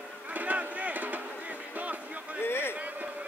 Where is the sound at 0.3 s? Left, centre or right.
Right.